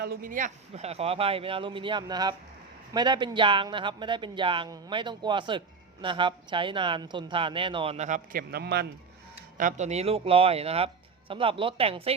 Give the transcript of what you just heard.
อลูมิเนียม ขออภัยเป็นอลูมิเนียมนะครับ ไม่ได้เป็นยางนะครับ ไม่ได้เป็นยางไม่ต้องกลัวสึกนะครับ ใช้นานทนทานแน่นอนนะครับ เข็มน้ำมัน นะครับ ตัวนี้ลูกลอยนะครับสำหรับรถแต่งซิ่ง